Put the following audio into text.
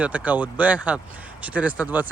Така от беха 420.